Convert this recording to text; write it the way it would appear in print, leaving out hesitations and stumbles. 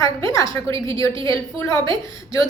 থাকবেন। আশা করি ভিডিওটি হেল্পফুল হবে। যদি